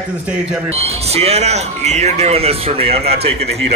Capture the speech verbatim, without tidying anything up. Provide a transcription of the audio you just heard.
To the stage, everybody. Sienna, you're doing this for me. I'm not taking the heat.